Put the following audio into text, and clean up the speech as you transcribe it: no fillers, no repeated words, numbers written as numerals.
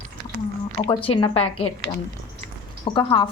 ఒక చిన్న ప్యాకెట్, ఒక హాఫ్.